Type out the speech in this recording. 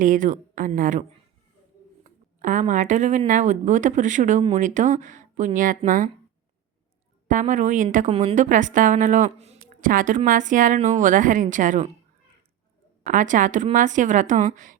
లేదు అన్నారు. ఆ మాటలు విన్న ఉద్భూత పురుషుడు మునితో, పుణ్యాత్మ, తమరు ఇంతకు ముందు ప్రస్తావనలో చాతుర్మాస్యాలను ఉదహరించారు. ఆ చాతుర్మాస్య వ్రతం